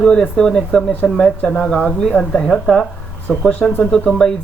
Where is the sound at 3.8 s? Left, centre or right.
Centre.